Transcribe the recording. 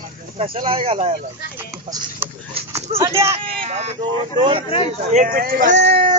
कशाला आहे घालायला? 2 2 1 मिनिट.